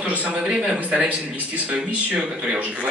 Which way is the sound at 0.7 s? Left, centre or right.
Right.